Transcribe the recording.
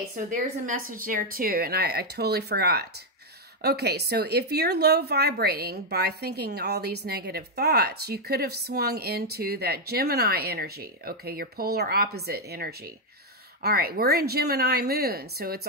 So there's a message there too, and I totally forgot. Okay, so if you're low vibrating by thinking all these negative thoughts, you could have swung into that Gemini energy. Okay, your polar opposite energy. All right, we're in Gemini moon, so it's